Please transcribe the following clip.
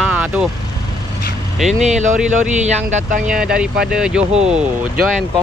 Tu. Ini lori-lori yang datangnya daripada Johor. Join.